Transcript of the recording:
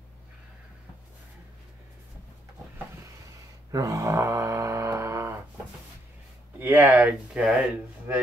Yeah, guys.